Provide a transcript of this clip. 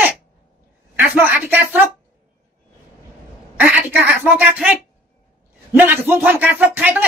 អាស្នងអធិការស្រុក អាអធិការអាស្នងការខេត្ត និងអាក្រសួងធម្មការស្រុកខេត្តហ្នឹង។